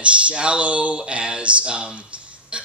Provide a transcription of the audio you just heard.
Shallow, as